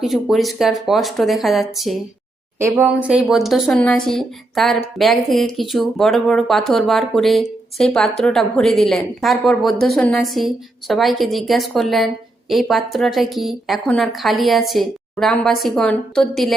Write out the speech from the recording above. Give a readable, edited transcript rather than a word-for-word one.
কিছু পরিষ্কার স্পষ্ট দেখা যাচ্ছে। এবং সেই বৌদ্ধ সন্ন্যাসী তার ব্যাগ থেকে কিছু বড় বড় পাথর বার করে সেই পাত্রটা ভরে দিলেন। তারপর বৌদ্ধ সন্ন্যাসী সবাইকে জিজ্ঞাসা করলেন, এই পাত্রটা কি এখন আর খালি আছে? গ্রামবাসীগণ উত্তর দিলেন।